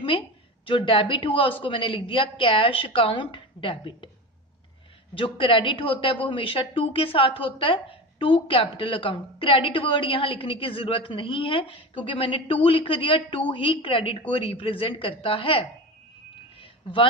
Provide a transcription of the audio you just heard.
में जो डेबिट हुआ उसको मैंने लिख दिया cash account debit. जो क्रेडिट होता है वो हमेशा टू के साथ होता है, to capital account. Credit word यहां लिखने की जरूरत नहीं है क्योंकि मैंने टू लिख दिया, to he credit को रिप्रेजेंट करता है।